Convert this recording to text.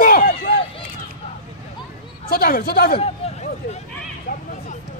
Sòti avè l, sòti avè l.